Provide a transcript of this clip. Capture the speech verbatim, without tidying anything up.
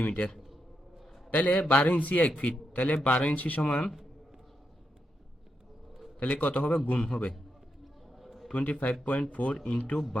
Metre. তাহলে বারো ইঞ্চি এক ফিট, তাহলে বারো ইঞ্চি সমান তাহলে কত হবে? গুণ হবে twenty five point four into.